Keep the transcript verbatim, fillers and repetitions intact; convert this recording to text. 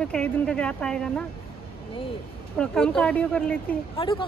कई दिन का गैप आएगा ना। नहीं, थोड़ा कम कार्डियो कर लेती। कार्डियो।